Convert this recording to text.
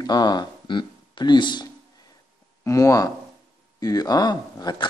1 plus moins U1.